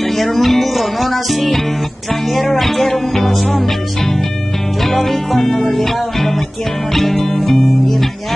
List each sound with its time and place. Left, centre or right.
0.0 s music: centre